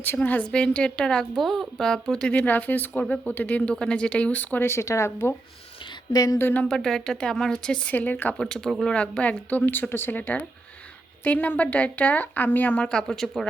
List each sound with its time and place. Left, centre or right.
0.0 s a woman's voice: left; by 1.3 s centre
1.4 s a woman's voice: centre
2.5 s a woman's voice: left
4.6 s speech: left
6.1 s a sound: left
6.4 s a woman's voice: left
6.7 s a woman's voice: centre
7.9 s speech: left
8.4 s a woman's voice: centre
9.5 s a woman's voice: left
12.8 s a woman's voice: centre